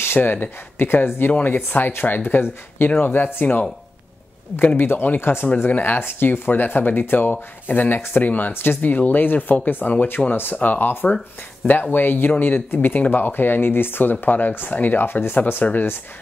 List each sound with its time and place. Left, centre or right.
0.0 s speech: left
4.7 s speech: left
15.6 s speech: left